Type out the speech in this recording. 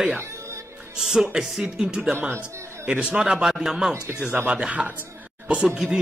Sow a seed into the month. It is not about the amount, it is about the heart. Also giving.